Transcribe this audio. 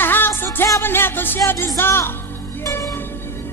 House of tabernacle shall dissolve.